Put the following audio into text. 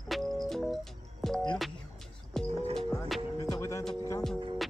Mira. Esta güey también está picando.